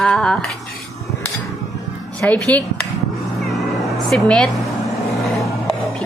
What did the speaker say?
ใช้พริก 10 เม็ด